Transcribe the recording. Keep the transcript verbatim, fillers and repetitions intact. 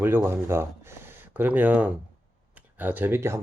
보려고 합니다. 그러면 아, 재밌게 한번.